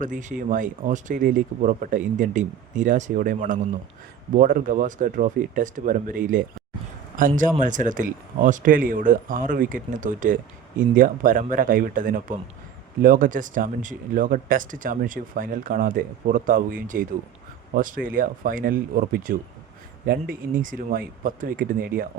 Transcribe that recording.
പ്രതീക്ഷയുമായി ഓസ്ട്രേലിയയിലേക്ക് പുറപ്പെട്ട Indian team നിരാശയോടെ മടങ്ങുന്നു. Border Gavaskar trophy test പരമ്പരയിലെ അഞ്ചാം മത്സരത്തിൽ ഓസ്ട്രേലിയയോട് 6 വിക്കറ്റിന് തോറ്റ് ഇന്ത്യ പരമ്പര കൈവിട്ടതിനൊപ്പം ലോക test championship final കാണാതെ പുറത്താവുകയും ചെയ്തു. ഓസ്ട്രേലിയ ഫൈനലിൽ ഉറപ്പിച്ചു. രണ്ട് ഇന്നിങ്സിലുമായി 10 വിക്കറ്റ് നേടിയ.